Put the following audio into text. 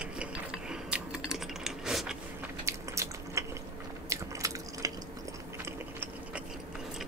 (no speech)